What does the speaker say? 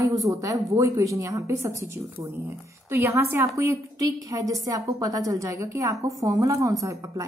Use होता है वो इक्वेशन यहाँ पे सब्स्टिट्यूट होनी है। तो यहाँ से आपको ये ट्रिक है जिससे आपको पता चल जाएगा कि आपको फॉर्मूला कौन सा अप्लाई।